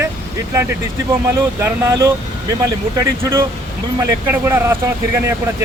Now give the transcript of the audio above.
ఇట్లాంటి దిష్టి బొమ్మలు, ధర్నాలు, మిమ్మల్ని ముట్టడించుడు, మిమ్మల్ని ఎక్కడ కూడా రాష్ట్రంలో తిరగనీయకుండా.